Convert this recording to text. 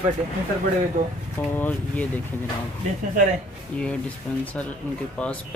Dispenser पड़े हुए दो। और ये देखें जनाब, डिस्पेंसर है, ये डिस्पेंसर इनके पास।